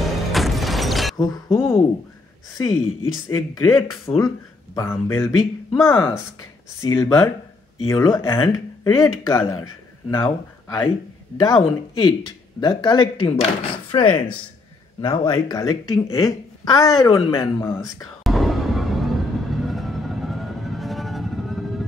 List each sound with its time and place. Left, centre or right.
0.3 s a sound: centre
1.1 s speech: centre
18.2 s music: centre